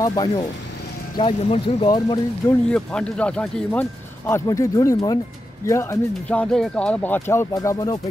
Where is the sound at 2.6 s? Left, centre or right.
Centre.